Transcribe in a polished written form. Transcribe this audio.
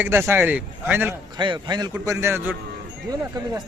एकदा सांगायले, final final कुठपर्यंत देणार जोड? देऊ ना कमी जास्त.